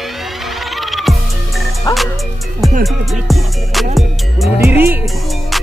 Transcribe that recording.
Bunuh diri.